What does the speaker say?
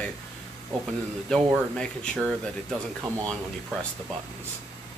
Opening the door and making sure that it doesn't come on when you press the buttons.